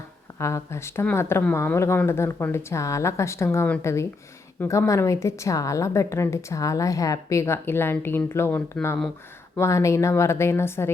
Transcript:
ఆ కష్టం మాత్రం మామూలుగా ఉండదు అనుకోండి, చాలా కష్టంగా ఉంటుంది. ఇంకా మనమైతే చాలా బెటర్ అండి, చాలా హ్యాపీగా ఇలాంటి ఇంట్లో ఉంటున్నాము. వానైనా వరదైనా సరే.